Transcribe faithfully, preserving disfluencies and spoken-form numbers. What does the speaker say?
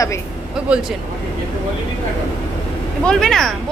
যাবে ওই বলছেন, বলবে না।